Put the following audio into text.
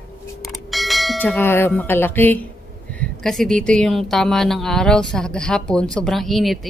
At saka makalaki. Kasi dito yung tama ng araw sa hapon, sobrang init.